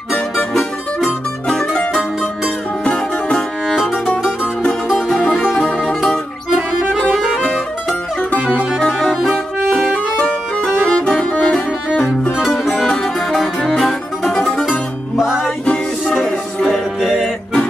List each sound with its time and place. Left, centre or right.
2.8 s music: left
3.6 s music: centre
5.0 s music: left
5.3 s music: centre
7.3 s music: centre
8.4 s music: right
9.7 s music: centre
12.7 s music: centre
16.6 s music: centre